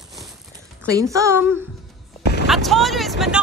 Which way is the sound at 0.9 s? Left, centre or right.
Centre.